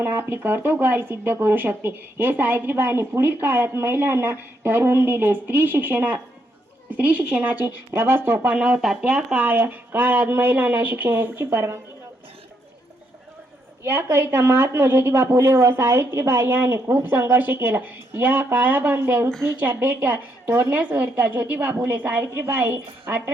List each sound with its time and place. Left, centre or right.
0.0 s speech: right
8.6 s speech: centre; by 11.8 s right
13.8 s a woman's voice: right
19.3 s a woman's voice: centre
19.5 s speech: right